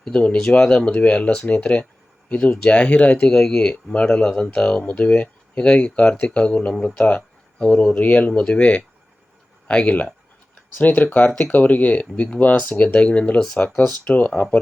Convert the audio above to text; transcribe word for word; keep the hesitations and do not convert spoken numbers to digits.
ಇದು ನಿಜವಾದ ಮದುವೆ ಅಲ್ಲ ಸ್ನೇಹಿತರೆ, ಇದು ಜಾಹೀರಾತಿಗಾಗಿ ಮಾಡಲಾದಂಥ ಮದುವೆ. ಹೀಗಾಗಿ ಕಾರ್ತಿಕ್ ಹಾಗೂ ನಮ್ರತಾ ಅವರು ರಿಯಲ್ ಮದುವೆ ಆಗಿಲ್ಲ. ಸ್ನೇಹಿತರೆ, ಕಾರ್ತಿಕ್ ಅವರಿಗೆ ಬಿಗ್ ಬಾಸ್ ಗೆದ್ದಾಗಿನಿಂದಲೂ ಸಾಕಷ್ಟು ಆಫರ್.